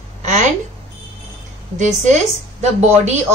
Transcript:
And this is the body